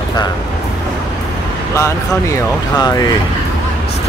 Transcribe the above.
ต่าง ร้านข้าวเหนียวไทย